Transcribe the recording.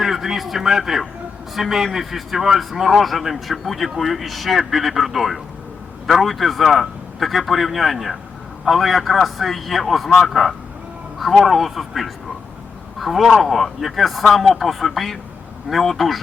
Через 200 метрів сімейний фестиваль з мороженим чи будь-якою іще білібердою. Даруйте за таке порівняння, але якраз це і є ознака хворого суспільства. Хворого, яке само по собі не одужає.